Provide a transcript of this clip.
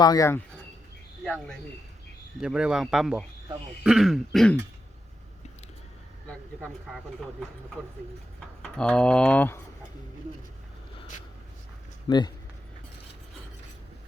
วางยัง ยังเลยพี่ ยังไม่ได้วางปั๊มบ่ ครับผม กำลังจะทำขา control อยู่มาพ่นสี อ๋อ ครับอยู่นู่น นี่